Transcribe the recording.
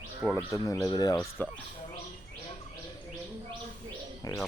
കുളത്തെ നിലവിലെ അവസ്ഥ.